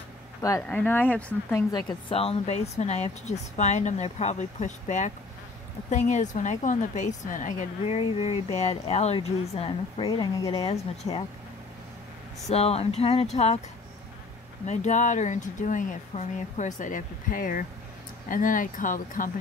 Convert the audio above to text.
But I know I have some things I could sell in the basement. I have to just find them. They're probably pushed back. The thing is, when I go in the basement, I get very, very bad allergies, and I'm afraid I'm going to get asthma attack. So I'm trying to talk my daughter into doing it for me. Of course, I'd have to pay her. And then I'd call the company.